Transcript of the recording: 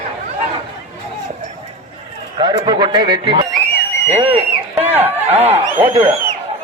கருப்பு கொட்டை வெற்றி. ஏய் ஓட்டு.